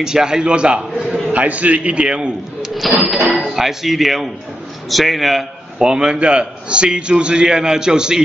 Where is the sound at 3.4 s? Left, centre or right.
Centre.